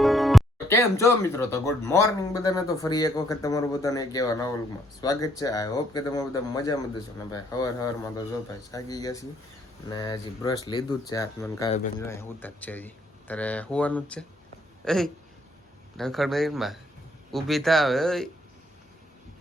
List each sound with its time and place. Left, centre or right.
0.0 s speech: centre